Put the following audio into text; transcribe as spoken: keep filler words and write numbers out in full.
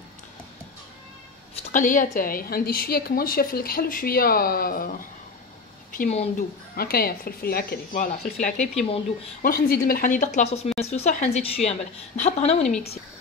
في التقليه تاعي عندي شوية كمون، شوية فلفل كحل، وشوية piment doux هكايا، فلفل عكري، voilà، فلفل عكري، piment doux. ونروح نزيد الملح. راني درت la sauce مسوسه، حنزيد شوية ملح، نحط هنا ونميكسي.